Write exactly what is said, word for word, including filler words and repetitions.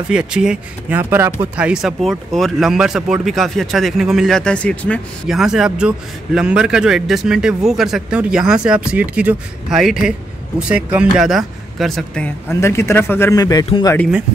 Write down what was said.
काफ़ी अच्छी है। यहाँ पर आपको थाई सपोर्ट और लंबर सपोर्ट भी काफ़ी अच्छा देखने को मिल जाता है सीट्स में। यहाँ से आप जो लंबर का जो एडजस्टमेंट है वो कर सकते हैं और यहाँ से आप सीट की जो हाइट है उसे कम ज़्यादा कर सकते हैं। अंदर की तरफ अगर मैं बैठूँ गाड़ी में।